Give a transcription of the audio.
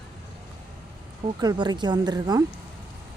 பூக்கள் பறிக்க வந்திருக்கோம்.